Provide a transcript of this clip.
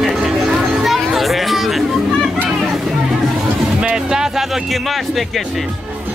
Ωραία. Μετά θα δοκιμάσετε κι εσείς.